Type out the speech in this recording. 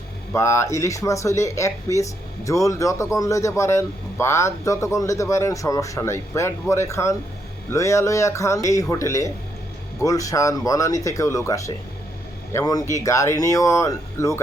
বা ইলিশ মাছ হইলে এক পিস, ঝোল যতক্ষণ লইতে পারেন, ভাত যতক্ষণ লইতে পারেন, সমস্যা নাই, পেট ভরে খান, লইয়া লইয়া খান। এই হোটেলে গুলশান, বনানী থেকেও লোক আসে, এমনকি গাড়ি নিয়েও লোক।